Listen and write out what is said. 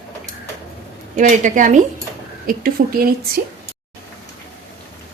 এবার এটাকে আমি একটু ফুটিয়ে নিচ্ছি।